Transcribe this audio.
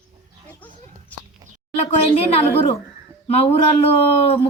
పోయింది నలుగురు, మా ఊరోళ్ళు.